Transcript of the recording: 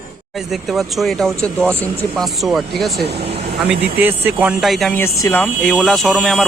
দেখতে পাচ্ছ এটা হচ্ছে 10 ইঞ্চি 500 ওয়াট, ঠিক আছে। আমি দিতে এসছি কন্টাইতে, আমি এসেছিলাম এই ওলা শোরুমে আমার।